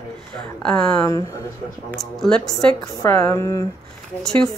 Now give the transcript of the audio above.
Lipstick from Too